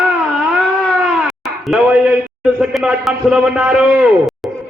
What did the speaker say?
25 second advance లో ఉన్నారు.